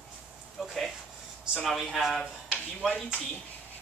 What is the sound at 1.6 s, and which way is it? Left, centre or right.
Speech, centre.